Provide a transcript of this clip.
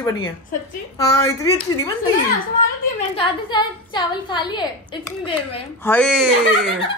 बनी है। सच्ची? हाँ, इतनी अच्छी नहीं बनती। मैंने ज्यादा से ज्यादा चावल खा लिए इतनी देर में। हाय।